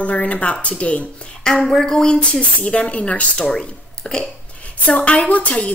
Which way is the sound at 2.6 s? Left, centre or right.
Left.